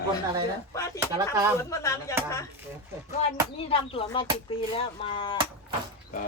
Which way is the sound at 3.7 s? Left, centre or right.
Centre.